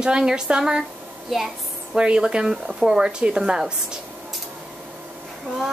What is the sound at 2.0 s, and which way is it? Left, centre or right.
Speech, centre.